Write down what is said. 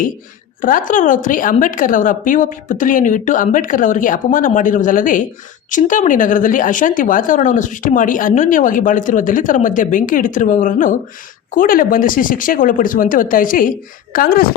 ರಾತ್ರೋರಾತ್ರಿ ಅಂಬೇಡ್ಕರ್ ಅವರ ಪಿಒಪಿ ಪುತ್ಥಳಿಯನ್ನು ಇಟ್ಟು ಅಂಬೇಡ್ಕರ್ ಅವರಿಗೆ ಅಪಮಾನ ಮಾಡಿರುವುದಲ್ಲದೆ, ಚಿಂತಾಮಣಿ ನಗರದಲ್ಲಿ ಅಶಾಂತಿ ವಾತಾವರಣವನ್ನು ಸೃಷ್ಟಿ ಮಾಡಿ ಅನ್ಯೋನ್ಯವಾಗಿ ಬಾಳುತ್ತಿರುವ ದಲಿತರ ಮಧ್ಯೆ ಬೆಂಕಿ ಇಡುತ್ತಿರುವವರನ್ನು ಕೂಡಲೇ ಬಂಧಿಸಿ ಶಿಕ್ಷೆಗೆ ಒಳಪಡಿಸುವಂತೆ ಒತ್ತಾಯಿಸಿ ಕಾಂಗ್ರೆಸ್.